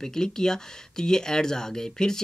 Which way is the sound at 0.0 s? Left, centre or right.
Centre.